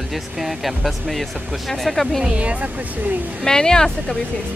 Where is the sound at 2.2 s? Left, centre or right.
Right.